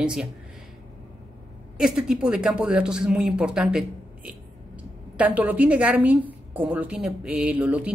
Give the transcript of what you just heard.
Este tipo de campo de datos es muy importante. Tanto lo tiene Garmin como lo tiene